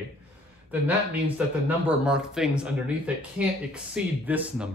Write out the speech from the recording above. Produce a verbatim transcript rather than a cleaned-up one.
Then that means that the number of marked things underneath it can't exceed this number.